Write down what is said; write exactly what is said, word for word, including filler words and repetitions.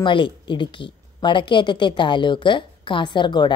കുമളി, ഇടുക്കി. വടക്കേ അറ്റത്തെ താലൂക്ക് കാസർഗോഡ്.